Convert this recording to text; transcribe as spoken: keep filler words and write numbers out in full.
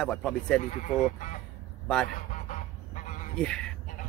I probably said this before, but yeah.